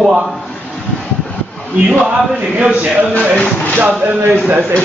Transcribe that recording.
啊。你如果 R 里没有写 NS，你知道 NSS。